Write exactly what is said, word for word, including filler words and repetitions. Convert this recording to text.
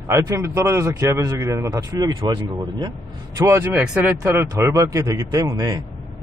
알피엠도 떨어져서 기어 변속이 되는 건 다 출력이 좋아진 거거든요. 좋아지면 엑셀레이터를 덜 밟게 되기 때문에.